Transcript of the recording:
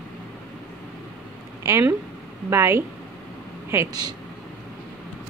M by H.